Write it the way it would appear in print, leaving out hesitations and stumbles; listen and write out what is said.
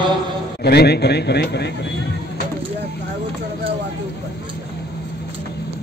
करें।